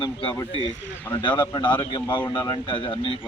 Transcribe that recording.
కాబట్టి మన డెవలప్మెంట్, ఆరోగ్యం బాగుండాలంటే అది అన్ని.